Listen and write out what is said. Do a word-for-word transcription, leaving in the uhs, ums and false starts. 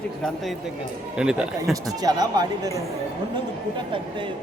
ಗ್ರಂಥ ಇದ್ದಂಗೆ. ಖಂಡಿತ. ಆಯ್ತಾ? ಇಷ್ಟು ಚೆನ್ನಾಗಿ ಮಾಡಿದ್ದಾರೆ ಅಂದ್ರೆ ಒಂದೊಂದು ಪುಟ ತೆಗ್ದೇ.